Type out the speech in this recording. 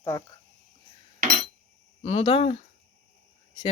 Так. Ну да.